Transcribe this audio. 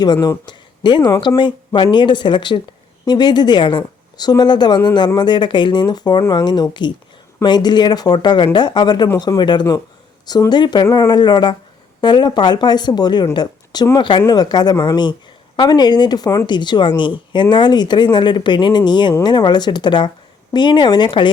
വന്നു. ദേ നോക്കമ്മേ, വണ്ണിയുടെ സെലക്ഷൻ നിവേദിതയാണ്. സുമലത വന്ന് നർമ്മദയുടെ കയ്യിൽ നിന്ന് ഫോൺ വാങ്ങി നോക്കി. മൈഥിലിയുടെ ഫോട്ടോ കണ്ട് അവരുടെ മുഖം വിടർന്നു. സുന്ദരി പെണ്ണാണല്ലോടാ, നല്ല പാൽപ്പായസം പോലെയുണ്ട്. ചുമ്മാ കണ്ണ് വെക്കാതെ മാമി. അവൻ എഴുന്നേറ്റ് ഫോൺ തിരിച്ചു വാങ്ങി. എന്നാലും ഇത്രയും നല്ലൊരു പെണ്ണിനെ നീ എങ്ങനെ വളച്ചെടുത്തടാ? വീണ അവനെ.